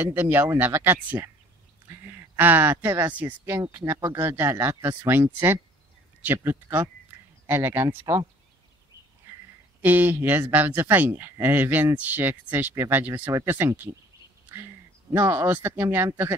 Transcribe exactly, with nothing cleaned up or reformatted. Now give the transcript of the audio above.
Będę miał na wakacje. A teraz jest piękna pogoda, lato, słońce, cieplutko, elegancko i jest bardzo fajnie, więc się chce śpiewać wesołe piosenki. No, ostatnio miałem trochę